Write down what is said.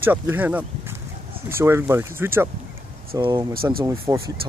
Reach up your hand up. Show everybody. Just reach up. So my son's only 4 feet tall.